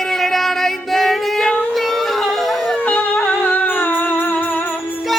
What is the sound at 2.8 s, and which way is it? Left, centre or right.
Music, left.